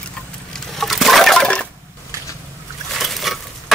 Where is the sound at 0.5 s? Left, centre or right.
Centre.